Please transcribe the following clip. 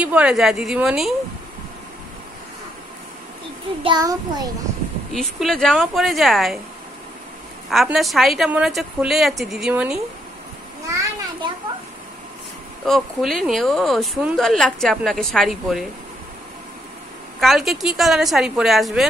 কি পরে যায় দিদিমণি? একটু জামা পরে না। স্কুলে জামা পরে যায়? আপনার শাড়িটা মনে হচ্ছে খুলে যাচ্ছে দিদিমণি। না না, দেখো। ও খুলেনি। ও সুন্দর লাগছে আপনাকে শাড়ি পরে। কালকে কি কালারের শাড়ি পরে আসবেন?